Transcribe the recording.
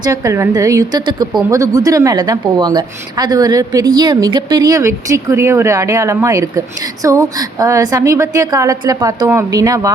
ராஜாக்கள் வந்து யுத்தத்துக்கு போகும்போது குதிரை மேலே தான் போவாங்க. அது ஒரு பெரிய மிகப்பெரிய வெற்றிக்குரிய ஒரு அடையாளமாக இருக்குது. ஸோ சமீபத்திய காலத்தில் பார்த்தோம் அப்படின்னா.